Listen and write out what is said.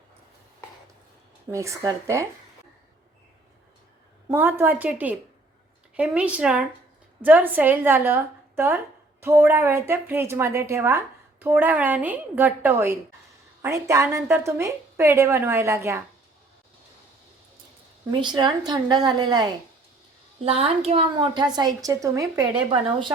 Mix करते. महत्त्वाची टीप, हे मिश्रण जर सैल झालं तर थोडा वेळ ते फ्रीजमध्ये ठेवा, थोड्या वेळाने घट्ट होईल आणि त्यानंतर तुम्ही पेढे बनवायला घ्या. मिश्रण थंड झालेलं आहे. लहान किंवा मोठ्या साईजचे तुम्ही पेढे बनवू शकता.